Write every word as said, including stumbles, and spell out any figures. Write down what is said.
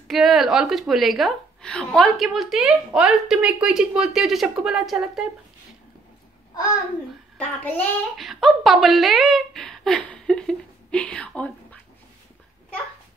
Girl. और कुछ बोलेगा? और क्या बोलते हैं? और तुम एक कोई चीज बोलते हो जो सबको बड़ा अच्छा लगता है? बाबले। ओ बाबले। और क्या?